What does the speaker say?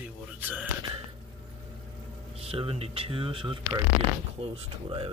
See what it's at. 72, so it's probably getting close to what I have.